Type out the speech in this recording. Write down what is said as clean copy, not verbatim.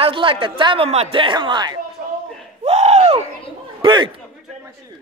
That's like the time of my damn life. Woo! Big!